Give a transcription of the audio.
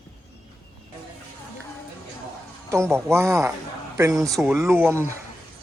ต้องบอกว่าเป็นศูนย์รวม